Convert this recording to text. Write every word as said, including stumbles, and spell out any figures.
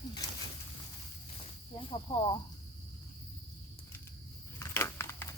เสียงพอพอ